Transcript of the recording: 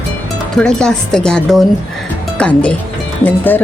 थोडं जास्त घ्या, 2 कांदे. नंतर.